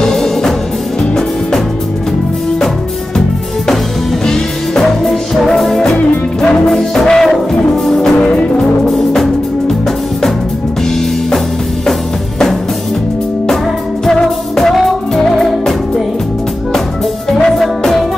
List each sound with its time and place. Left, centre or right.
0.0 s music: centre
5.0 s music: centre
8.2 s music: left
8.8 s music: centre
11.0 s music: centre
14.6 s music: centre
17.3 s music: centre
17.6 s music: centre